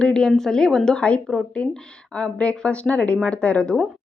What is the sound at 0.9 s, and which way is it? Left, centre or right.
A woman's voice, left.